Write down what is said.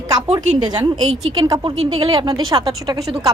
কাপড় কিনতে যান, এই চিকেন কাপড় কিনতে গেলে আপনাদের 700-800 টাকা শুধু।